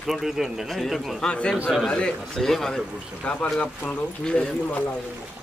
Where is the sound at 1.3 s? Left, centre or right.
Centre.